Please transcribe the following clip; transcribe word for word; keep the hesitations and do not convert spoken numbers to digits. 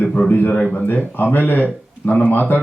Producer ಆಗಿ ಬಂದೆ. ಆಮೇಲೆ ನನ್ನ ಮಾತಾಡ.